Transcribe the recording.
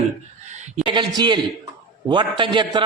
நிகழ்ச்சியில் ஒட்டன்சத்திரம்.